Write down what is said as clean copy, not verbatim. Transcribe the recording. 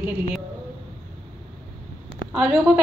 के लिए। आलू को।